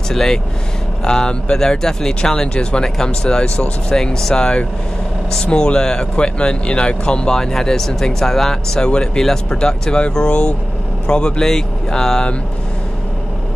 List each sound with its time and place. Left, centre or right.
0.1 s speech: centre